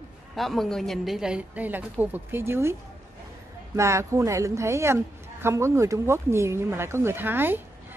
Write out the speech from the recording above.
Đó, mọi người nhìn đi, đây là cái khu vực phía dưới. Mà khu này Linh thấy không có người Trung Quốc nhiều nhưng mà lại có người Thái.